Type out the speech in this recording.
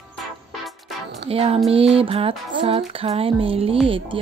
এয়া আমি ভাত চাত খাই মেলি এতিয়া।